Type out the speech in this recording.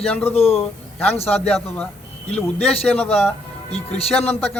ಜನರದು ಹ್ಯಾಂಗೆ ಸಾಧ್ಯ ಆಗ್ತದ? ಇಲ್ಲಿ ಉದ್ದೇಶ ಏನದ? ಈ ಕ್ರಿಶ್ಚಿಯನ್ ಅಂತಕ್ಕಂಥ.